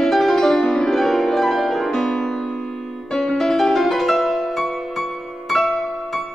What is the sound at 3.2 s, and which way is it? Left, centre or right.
Music, centre.